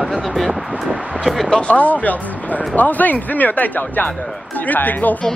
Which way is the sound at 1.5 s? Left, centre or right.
Left.